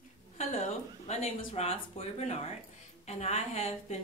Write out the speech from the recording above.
Hello, my name is Roz Boyer Bernard, and I have been